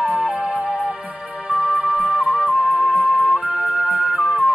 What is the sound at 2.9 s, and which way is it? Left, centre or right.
Music, right.